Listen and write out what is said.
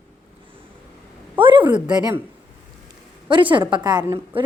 ഒരു വൃദ്ധനും ഒരു ചെറുപ്പക്കാരനും ഒരു